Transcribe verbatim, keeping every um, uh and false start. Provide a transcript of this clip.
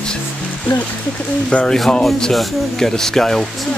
Look, look at these. Very hard to get a scale.